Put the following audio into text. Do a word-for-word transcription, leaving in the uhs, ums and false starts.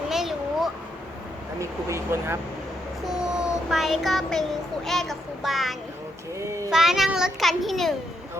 ไม่รู้ แล้วมีครูไปกี่คนครับ ครูไปก็เป็นครูแอ้กับครูบาน โอเค ฟ้านั่งรถคันที่หนึ่ง